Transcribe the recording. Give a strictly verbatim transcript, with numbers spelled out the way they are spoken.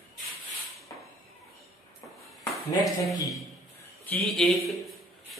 Next है की। की एक।